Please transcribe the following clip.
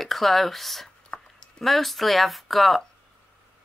Close. Mostly I've got